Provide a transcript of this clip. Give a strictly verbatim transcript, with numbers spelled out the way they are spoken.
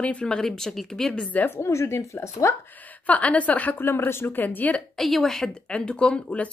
في المغرب بشكل كبير بزاف وموجودين في الأسواق. فأنا صراحة كل مرة شنو كندير، اي واحد عندكم ولا.